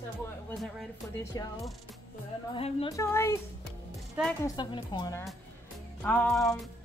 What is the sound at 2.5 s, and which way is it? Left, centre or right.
Speech, left.